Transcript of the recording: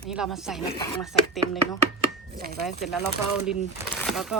นี่เรามาใส่มาตักมาใส่เต็มเลยเนาะ ใส่ไว้เสร็จแล้วเราก็เอาลินแล้วก็